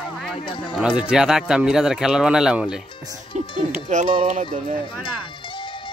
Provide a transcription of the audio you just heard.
আমরা যে টিয়া থাকতাম মিরাজের খেলার বানাইলাম বলে। খেলোয়াড় বানাইতো না।